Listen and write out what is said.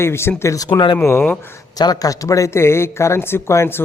ఈ విషయం తెలుసుకున్నాడేమో, చాలా కష్టపడి అయితే ఈ కరెన్సీ కాయిన్స్.